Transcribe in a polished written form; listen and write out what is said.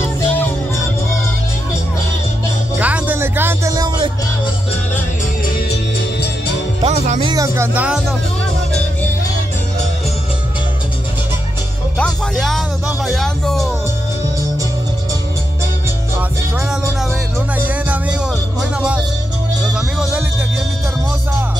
Cántenle, cántenle, hombre. Están las amigas cantando. Están fallando, están fallando. Así suena luna llena, amigos. Hoy nada más. Los amigos de Élite aquí en Vista Hermosa.